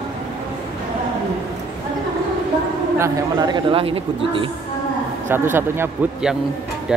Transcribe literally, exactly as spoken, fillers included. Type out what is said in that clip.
Nah, yang menarik adalah ini booth U T. Satu-satunya booth yang